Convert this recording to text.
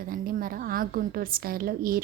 కదండి. మరి ఆ గుంటూరు స్టైల్లో ఈ